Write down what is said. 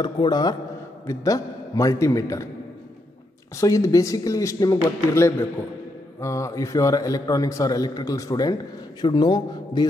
Code or with the multimeter. So ಇದು basically ಇಷ್ಟು ನಿಮಗೆ ಗೊತ್ತಿರಲೇಬೇಕು. If you are electronics or electrical student, should know these.